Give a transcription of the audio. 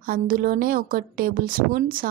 అందులోనే 1 table spoon.